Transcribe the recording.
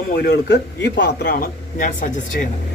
ഓയിലുകൾക്ക് ഈ പാത്രമാണ് ഞാൻ സജസ്റ്റ് ചെയ്യുന്നത്.